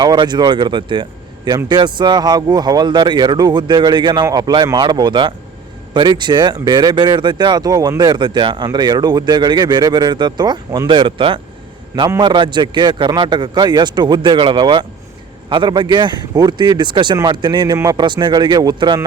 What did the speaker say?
ಯಾವ ರಾಜ್ಯದೊಳಗೆ ಇರ್ತೈತಿ? MTS ಹಾಗೂ ಹವಾಲ್ದಾರ್ ಎರಡೂ ಹುದ್ದೆಗಳಿಗೆ ನಾವು ಅಪ್ಲೈ ಮಾಡ್ಬೋದಾ? ಪರೀಕ್ಷೆ ಬೇರೆ ಬೇರೆ ಇರ್ತೈತೆ ಅಥವಾ ಒಂದೇ ಇರ್ತೈತೆ? ಅಂದರೆ ಎರಡೂ ಹುದ್ದೆಗಳಿಗೆ ಬೇರೆ ಬೇರೆ ಇರ್ತೈತೆ ಅಥವಾ ಒಂದೇ ಇರುತ್ತೆ? ನಮ್ಮ ರಾಜ್ಯಕ್ಕೆ, ಕರ್ನಾಟಕಕ್ಕೆ ಎಷ್ಟು ಹುದ್ದೆಗಳದಾವ? ಅದ್ರ ಬಗ್ಗೆ ಪೂರ್ತಿ ಡಿಸ್ಕಷನ್ ಮಾಡ್ತೀನಿ. ನಿಮ್ಮ ಪ್ರಶ್ನೆಗಳಿಗೆ ಉತ್ತರನ.